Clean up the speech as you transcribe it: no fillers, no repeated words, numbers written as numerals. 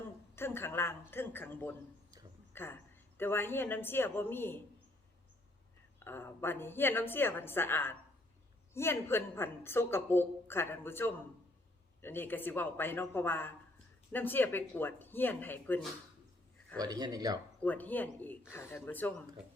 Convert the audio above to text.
เทิงข้างล่างเทิงข้างบน ครับ ค่ะ แต่ว่าเฮียนน้ำเสียบ่มีบัดนี้เฮียนน้ำเสียมันสะอาดเฮียนเพิ่นผันสกปรกค่ะท่านผู้ชมอันนี้ก็สิเว้าไปเนาะเพราะว่าน้ำเสียไปกวดเฮียนให้เพิ่น กวาดเฮียนอีกแล้ว กวดเฮียนอีกค่ะท่านผู้ชม ครับ